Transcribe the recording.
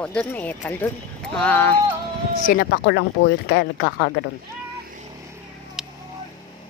Doon may epal doon. Mga sinapa ko lang po yun kaya nagkakaganon.